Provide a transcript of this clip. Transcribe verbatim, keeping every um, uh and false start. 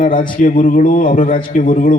ರಾಜಕೀಯ ಗುರುಗಳು, ಅವರ ರಾಜಕೀಯ ಗುರುಗಳು.